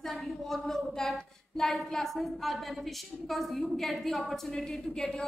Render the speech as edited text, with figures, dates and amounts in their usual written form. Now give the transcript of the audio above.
And you all know that live classes are beneficial because you get the opportunity to get your